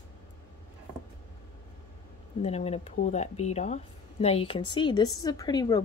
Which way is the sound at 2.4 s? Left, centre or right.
Centre.